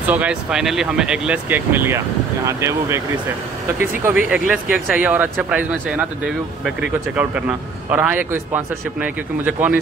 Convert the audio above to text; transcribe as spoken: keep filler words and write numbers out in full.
So guys finally हमें eggless cake मिल गया यहाँ देवू बेकरी से। तो किसी को भी एगलेस केक चाहिए और अच्छे प्राइस में चाहिए ना तो देवू बेकरी को चेकआउट करना। और हाँ, ये कोई स्पॉन्सरशिप नहीं है क्योंकि मुझे कौन।